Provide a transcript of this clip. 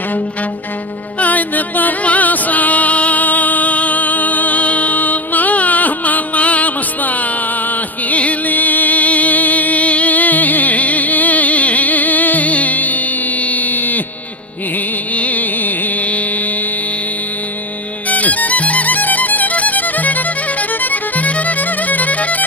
Άιντε το βάσανο, αμάν, στα χείλη.